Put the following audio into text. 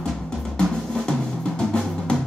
(no speech)